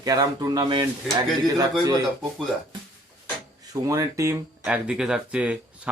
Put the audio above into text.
Carrom tournament, একদিকে থাকছে সুমনের টিম, একদিকে থাকছে।